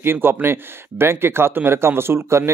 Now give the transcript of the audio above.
को अपने बैंक के खातों में रकम वसूल करने।